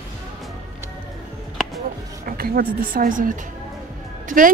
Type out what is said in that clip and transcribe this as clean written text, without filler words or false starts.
Okay, what's the size of it?